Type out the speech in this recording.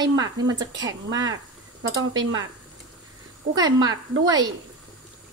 หมักนี่มันจะแข็งมาก เราต้องไปหมัก กุ๊กไก่หมักด้วย